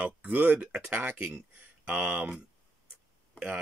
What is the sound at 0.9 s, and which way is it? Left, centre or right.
Speech, right.